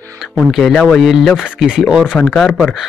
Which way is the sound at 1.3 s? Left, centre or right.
Centre.